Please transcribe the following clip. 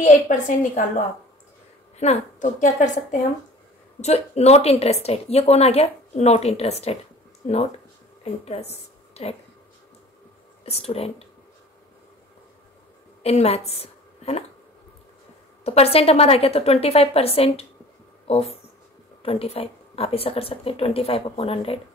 8% निकाल लो आप, है ना। तो क्या कर सकते हैं हम, जो not interested, ये कौन आ गया, not interested student in maths, है ना। तो परसेंट हमारा आ गया, तो 25% ऑफ 25, आप ऐसा कर सकते हैं 25/100।